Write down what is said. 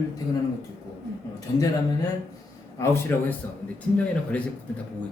퇴근하는 것도 있고 전자라면은 9시라고 했어. 근데 팀장이나 관리실부터 다 보고.